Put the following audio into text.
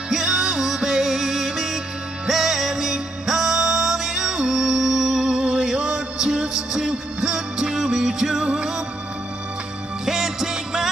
You, baby, let me love you. You're just too good to be true. Can't take my